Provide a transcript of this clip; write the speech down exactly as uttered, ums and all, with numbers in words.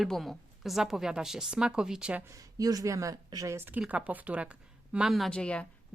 Albumu. Zapowiada się smakowicie. Już wiemy, że jest kilka powtórek. Mam nadzieję,